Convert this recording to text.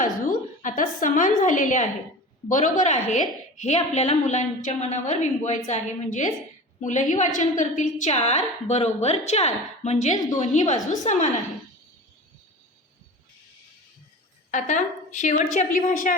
बाजू आता समान झालेल्या आहेत, बरोबर आहेत, हे आपल्याला मुलांच्या मनावर बिंबवायचं आहे. म्हणजेच मुलंही वाचन करतील, 4 बरोबर 4, म्हणजेच दोन्ही बाजू समान आहेत. आता शेवटची आपली भाषा.